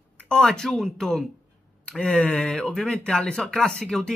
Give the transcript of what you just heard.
Ho aggiunto ovviamente alle classiche utility.